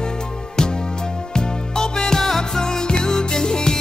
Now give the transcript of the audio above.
Open up so you can hear.